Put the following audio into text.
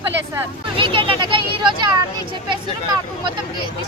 చెప్పలేదు sir. Weekend అనగా ఈ రోజు అన్ని చెప్పేస్తారు మాకు మొత్తం.